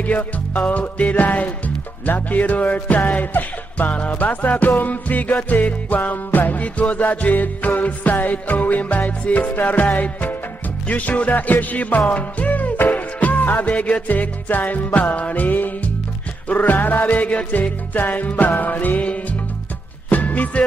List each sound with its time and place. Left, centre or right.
0.0 s music: left